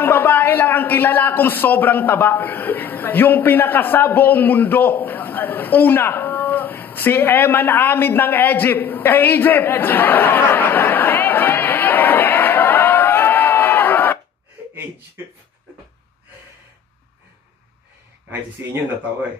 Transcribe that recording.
Babae lang ang kilala kong sobrang taba. Yung pinakasa buong mundo. Una, si Eman Amid ng Egypt. Eh, Egypt! Egypt. Kahit si Sinyo natawa eh.